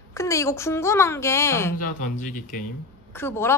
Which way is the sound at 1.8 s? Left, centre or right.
Left.